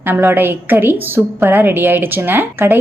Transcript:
நம்மளோட எக்கறி சூப்பராக ரெடி ஆயிடுச்சுங்க.